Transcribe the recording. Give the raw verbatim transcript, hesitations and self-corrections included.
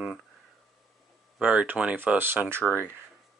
Very twenty-first century.